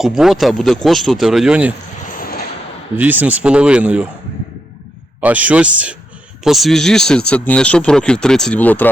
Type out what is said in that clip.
Кубота буде коштувати в районі 8,5. А щось посвіжіше, це не щоб років 30 було.